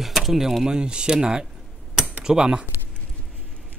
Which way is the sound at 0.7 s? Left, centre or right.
Right.